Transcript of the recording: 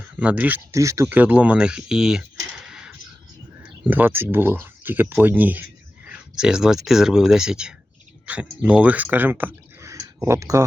На дві штуки одломаних і 20 було тільки по одній. Це я з 20 зробив 10 нових, скажімо так, лапках.